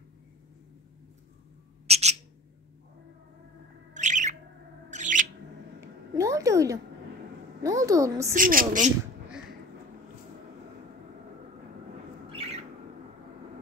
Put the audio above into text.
Ne oldu oğlum? Ne oldu oğlum? Isırma oğlum.